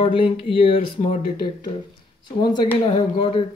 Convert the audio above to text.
Link ear smart detector. So once again I have got it.